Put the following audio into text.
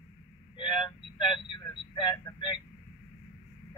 Yeah, especially was patting the big.